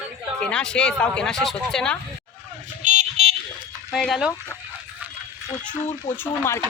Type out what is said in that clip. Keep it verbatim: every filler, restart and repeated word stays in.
কেনা শেষ, তাও কেনা শেষ হচ্ছে না। হয়ে গেল। প্রচুর প্রচুর মার্কেট।